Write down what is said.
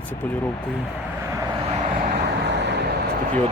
Поліровкою. Ось такий от.